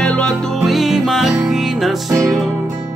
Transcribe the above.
A tu imaginación.